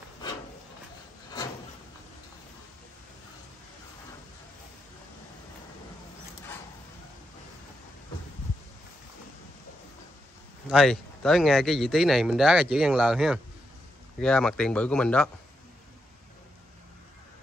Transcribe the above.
Đây, tới ngay cái vị trí này mình đá ra chữ L ha, ra mặt tiền bự của mình đó.